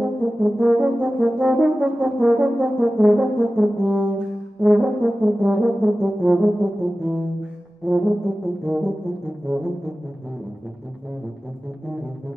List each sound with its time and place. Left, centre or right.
0.0 s brass instrument: right